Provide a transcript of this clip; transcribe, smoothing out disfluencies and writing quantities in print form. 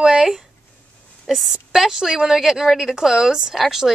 Way, especially when they're getting ready to close. Actually,